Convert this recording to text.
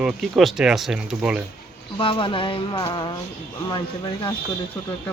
কি কষ্টে আছেন একটু বলেন। বাবা নাই, মা মানুষের বাড়ি কাজ করে, ছোট একটা।